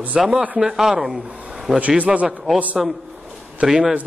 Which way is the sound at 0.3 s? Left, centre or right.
Right.